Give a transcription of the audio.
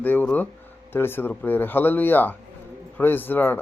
ದೇವರು ತಿಳಿಸಿದರು ಪ್ರಿಯರೇ. Hallelujah, praise Lord.